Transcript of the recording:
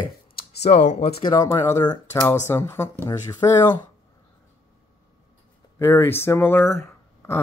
So let's get out my other Talyesin. Oh, there's your fail. Very similar.